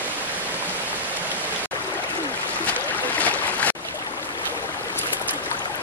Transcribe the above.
(no speech)